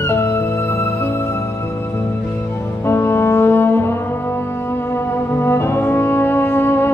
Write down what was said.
(no speech)